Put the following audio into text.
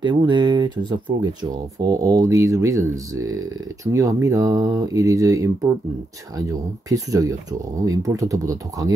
때문에 전치사 for겠죠. For all these reasons. 중요합니다. It is important. 아니죠. 필수적이었죠. important보다 더 강해.